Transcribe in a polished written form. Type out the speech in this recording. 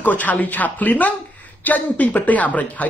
ក៏ Charlie Chaplin ហ្នឹងចេញពីប្រទេសអាមេរិកហើយ។